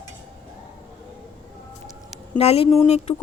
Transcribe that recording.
ডালে নুন একটু।